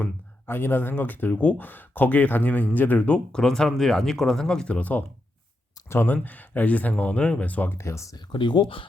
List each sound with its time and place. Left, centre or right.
0.4 s speech: left
3.3 s speech: centre
4.7 s speech: left
5.9 s speech: left
7.7 s speech: left